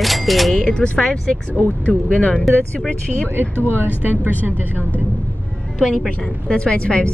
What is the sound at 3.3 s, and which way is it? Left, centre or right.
Speech, right.